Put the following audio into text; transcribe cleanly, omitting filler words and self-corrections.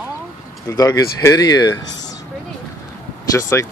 The dog is hideous. Pretty. Just like